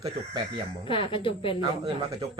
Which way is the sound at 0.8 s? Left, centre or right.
Left.